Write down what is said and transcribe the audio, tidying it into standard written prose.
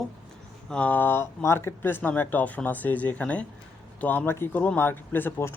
Market place নামে একটা option আছে এই যে এখানে। তো আমরা কি করব, মার্কেট প্লেসে পোস্ট।